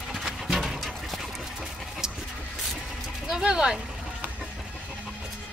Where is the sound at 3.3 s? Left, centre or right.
Centre.